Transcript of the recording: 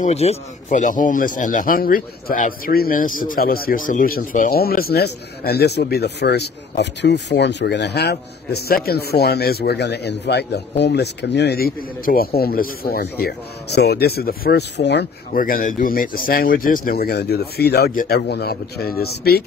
Sandwiches for the homeless and the hungry, to have 3 minutes to tell us your solution for homelessness. And this will be the first of two forums we're going to have. The second forum is we're going to invite the homeless community to a homeless forum here. So this is the first forum. We're going to make the sandwiches, then we're going to do the feed out, get everyone an opportunity to speak.